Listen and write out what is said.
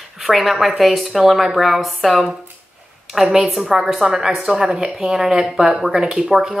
Frame out my face, fill in my brows. So I've made some progress on it. I still haven't hit pan in it, but we're gonna keep working.